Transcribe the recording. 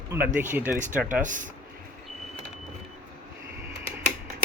আমরা দেখি এটার স্ট্যাটাস।